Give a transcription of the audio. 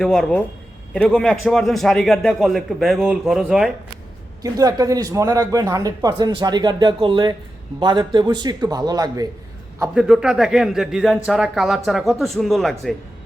পারবো। এরকম 100% শাড়ি কাঠ দেওয়া করলে একটু ব্যয়বহুল খরচ হয়, কিন্তু একটা জিনিস মনে রাখবেন, 100% শাড়ি কাঠ দেওয়া করলে বাজেট তো অবশ্যই একটু ভালো লাগবে। আপনি ডোরটা দেখেন যে ডিজাইন ছাড়া কালার ছাড়া কত সুন্দর লাগছে।